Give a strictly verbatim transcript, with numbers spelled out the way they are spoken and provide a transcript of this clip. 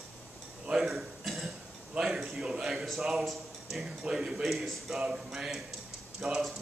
Later, later killed Agag. Saul's incomplete obedience to God's command, God's